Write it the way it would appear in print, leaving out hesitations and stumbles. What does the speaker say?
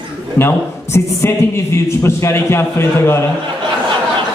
Não? Preciso de 7 indivíduos para chegarem aqui à frente agora.